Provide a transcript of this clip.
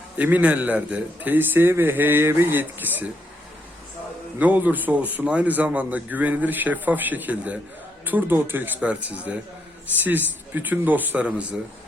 Emin ellerde TSE ve HYB yetkisi ne olursa olsun aynı zamanda güvenilir, şeffaf şekilde Turda Oto Ekspertiz'de siz bütün dostlarımızı.